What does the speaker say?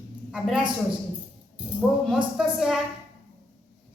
આ બ્રાસો છે, બહુ મસ્ત છે આ.